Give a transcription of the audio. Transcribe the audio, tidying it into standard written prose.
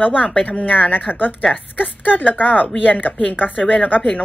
ระหว่างไปทำงานนะคะ ก็จะสกัดแล้วก็เวียนกับเพลง GOT7 แล้วก็เพลง